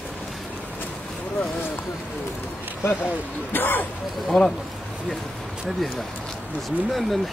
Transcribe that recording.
هذه هنا لازمنا.